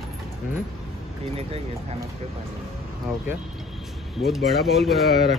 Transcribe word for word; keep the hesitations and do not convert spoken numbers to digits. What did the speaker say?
हम्म? पीने का ही है, थानोस का पानी. हाँ, क्या बहुत बड़ा बाउल.